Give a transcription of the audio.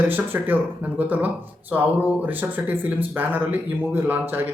ರಿಷಬ್ ಶೆಟ್ಟಿ ಅವರು ನಿಮ್ಗೆ ಗೊತ್ತಲ್ವಾ? ಸೊ ಅವರು ರಿಷಬ್ ಶೆಟ್ಟಿ ಫಿಲ್ಮ್ಸ್ ಬ್ಯಾನರಲ್ಲಿ ಈ ಮೂವಿ ಲಾಂಚ್ ಆಗಿದೆ.